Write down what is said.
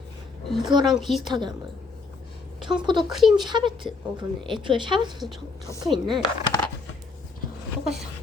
이거랑 비슷하게 한번. 청포도 크림 샤베트. 그러네. 애초에 샤베트도 적혀있네. 자, 똑같이.